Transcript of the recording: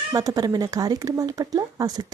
మతపరమైన కార్యక్రమాల పట్ల ఆసక్తి.